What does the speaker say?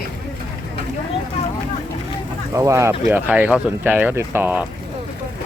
เพราะว่าเผื่อใครเขาสนใจเขาติดต่อ